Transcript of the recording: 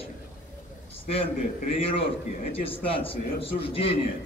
Стенды, тренировки, аттестации, обсуждения.